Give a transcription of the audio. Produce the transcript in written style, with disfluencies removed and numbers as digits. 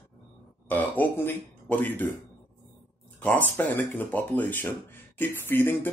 openly, what do you do? Cause panic in the population, keep feeding the